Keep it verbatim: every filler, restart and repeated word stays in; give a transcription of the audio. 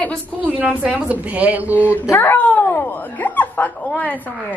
It was cool, you know what I'm saying? It was a bad little thing. Girl, get the fuck on somewhere.